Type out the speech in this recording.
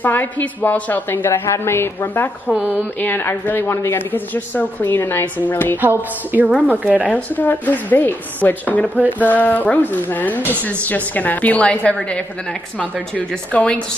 5-piece wall shelf thing that I had in my room back home, and I really wanted it again because it's just so clean and nice and really helps your room look good. I also got this vase, which I'm gonna put the roses in. This is just gonna be life every day for the next month or two, just going to